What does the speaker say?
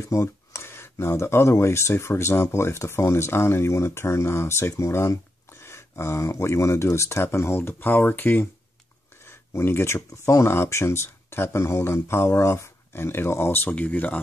Mode. Now the other way, say for example, if the phone is on and you want to turn safe mode on, what you want to do is tap and hold the power key. When you get your phone options, tap and hold on power off, and it'll also give you the